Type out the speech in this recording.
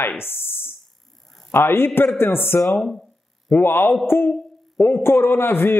Mais? A hipertensão, o álcool ou o coronavírus?